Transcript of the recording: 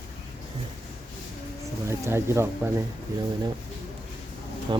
สบายใจอยู่ดอกปานนี้พี่น้องเอ้ยเนาะ.